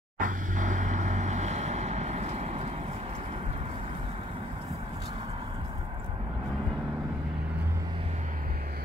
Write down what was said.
(no speech)